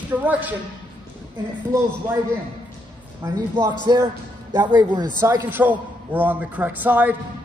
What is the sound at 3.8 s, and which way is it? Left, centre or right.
A man's voice, centre.